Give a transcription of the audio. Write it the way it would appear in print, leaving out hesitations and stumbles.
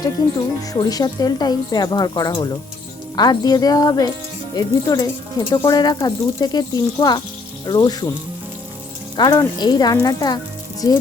কিন্তু সরিষার তেলটাই ব্যবহার করা হলো। আর দিয়ে দেওয়া হবে এর ভিতরে থেতো করে রাখা 2 থেকে 3 কোয়া রসুন, কারণ এই রান্নাটা যেহেতু